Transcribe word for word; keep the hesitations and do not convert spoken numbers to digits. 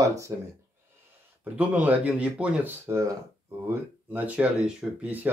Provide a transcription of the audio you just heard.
Пальцами. Придумал один японец в начале еще пятидесятых.